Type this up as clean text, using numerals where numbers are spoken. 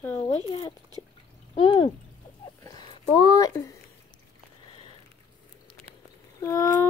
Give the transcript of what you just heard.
So what you have to do? Boy. So.